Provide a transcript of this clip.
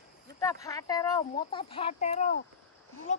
जुत्ता फाटेर, मोजा फाटेर, ठुलो।